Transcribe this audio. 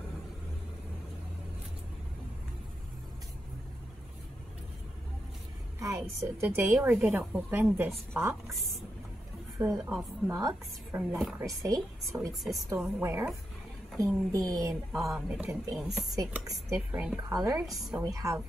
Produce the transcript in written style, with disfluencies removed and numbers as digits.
Hi, so today we're gonna open this box full of mugs from Le Creuset. So it's a stoneware. And then it contains 6 different colors. So we have